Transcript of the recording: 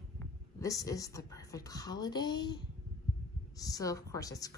This is the perfect holiday. So of course it's